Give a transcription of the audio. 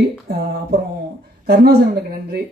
அப்புறம் கருணாசனனுக்கு நன்றி.